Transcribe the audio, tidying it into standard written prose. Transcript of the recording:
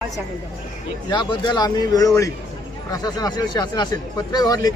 काय सांगाल त्याबद्दल? याबद्दल आम्ही वेळोवेळी प्रशासन असेल, शासन असेल, पत्रव्यवहार.